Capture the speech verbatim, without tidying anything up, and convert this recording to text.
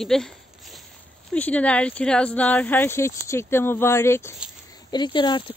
Gibi. Vişneler, kirazlar, her şey çiçekte mübarek. Erikler artık.